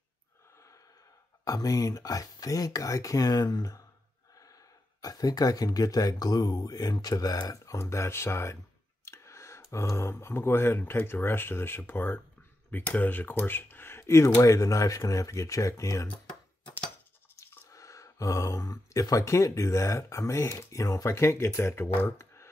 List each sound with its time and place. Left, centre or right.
1.4 s speech: left
5.0 s speech: left
17.7 s speech: left